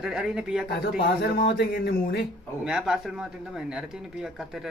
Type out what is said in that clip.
අර ඉන්නේ පීයක් අත පාසල් මාවතෙන් එන්නේ මූනේ. ඔව්. මෙයා පාසල් මාවතෙන් තමයි එන්නේ. අර තියෙන පීයක් අතට.